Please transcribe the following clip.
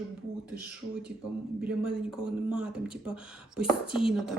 Бути, що, типа, біля мене нікого нема, там, типа, постійно там.